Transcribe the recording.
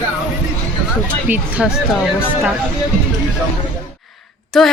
খুব বিধ্বস্ত অবস্থা। তো।